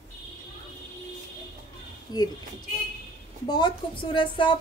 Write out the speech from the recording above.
ये देख लीजिए, बहुत खूबसूरत सा।